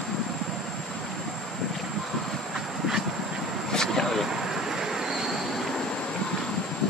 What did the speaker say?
Sao vậy?